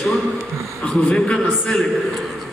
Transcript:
אנחנו עוברים כאן לסלק.